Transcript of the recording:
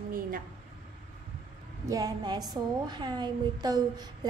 Nghìn ạ. Và mã số 24.